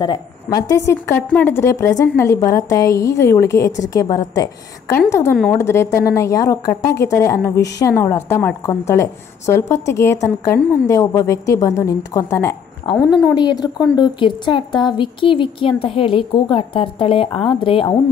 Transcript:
ಮತ್ತೆ scene cut ಮಾಡಿದ್ರೆ ಪ್ರೆಸೆಂಟ್ನಲ್ಲಿ ಬರುತ್ತೆ. ಈಗ ಇವಳಿಗೆ ಎಚ್ಚರಿಕೆ ಬರುತ್ತೆ. ಕಣ್ ತೆಗೆದು ನೋಡಿದ್ರೆ ತನ್ನನ್ನು ಯಾರೋ ಕಟ್ಟಾಕಿದ್ದಾರೆ ಅನ್ನೋ ವಿಷಯನ ಅವಳು ಅರ್ಥ ಮಾಡ್ಕೊತಾಳೆ. ಸ್ವಲ್ಪ ಹೊತ್ತಿಗೆ ತನ್ನ ಕಣ್ಮುಂದೆ ಒಬ್ಬ ವ್ಯಕ್ತಿ ಬಂದು ನಿಂತ್ಕೊಂತಾನೆ. ಅವನು ನೋಡಿ ಎದುರ್ಕೊಂಡು ಕಿರ್ಚಾಡ್ತಾ ವಿಕ್ಕಿ ವಿಕ್ಕಿ ಅಂತ ಹೇಳಿ ಕೂಗಾಡ್ತಾ ಇರ್ತಾಳೆ. ಆದ್ರೆ ಅವನ